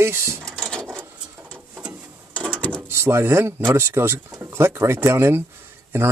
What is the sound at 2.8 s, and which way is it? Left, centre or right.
Speech, right.